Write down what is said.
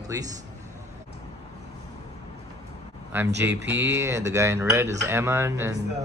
Please. I'm JP, and the guy in red is Emman, and